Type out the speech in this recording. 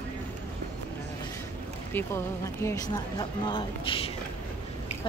People here is not that much.